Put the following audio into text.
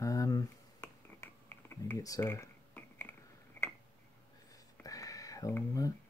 Maybe it's a helmet.